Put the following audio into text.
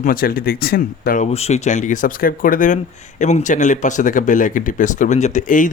আমার চ্যানেলটি দেখছেন তারা অবশ্যই চ্যানেলটিকে সাবস্ক্রাইব করে দেবেন এবং চ্যানেলের পাশে থাকা বেল আইকনটি প্রেস করবেন, যাতে এই